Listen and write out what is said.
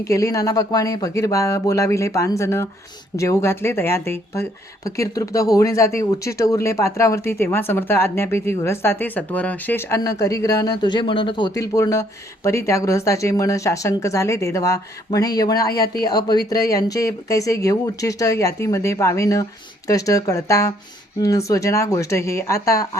केली नाना पक्वाने. फकीर बोलाविले पाच जण, जेऊ घातले तया ते. फकीर तृप्त होऊन जाते, उच्छिष्ट उरले पात्रावरती. तेव्हा समर्थ आज्ञापिती गृहस्थाते सत्वर, शेष अन्न करी ग्रहण, तुझे मनोरथ होतील पूर्ण. परी त्या गृहस्थाचे मन साशंक झाले देदवा. म्हणे यवण याती अपवित्र, यांचे कैसे घेऊ उच्छिष्ट, यातीमध्ये पावेन कष्ट कळता स्वजना गोष्ट हे. आता.